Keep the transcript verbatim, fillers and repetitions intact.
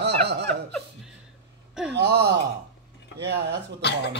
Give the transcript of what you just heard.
Ah, yeah, that's what the bomb